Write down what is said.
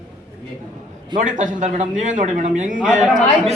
ನೋಡಿ ತಹಶೀಲ್ದಾರ್ ಮೇಡಮ್, ನೀವೇ ನೋಡಿ ಮೇಡಮ್, ಹೆಂಗೆ.